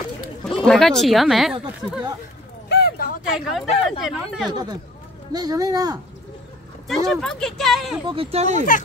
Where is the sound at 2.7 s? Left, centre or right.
Left.